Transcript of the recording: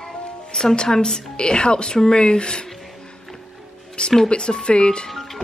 Sometimes it helps remove small bits of food.